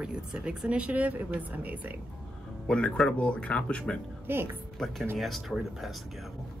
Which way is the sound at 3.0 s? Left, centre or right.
Centre.